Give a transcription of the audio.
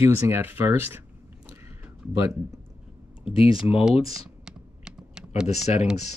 Confusing at first, but these modes are the settings.